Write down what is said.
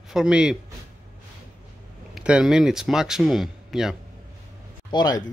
For me, 10 minutes maximum, yeah. Alright,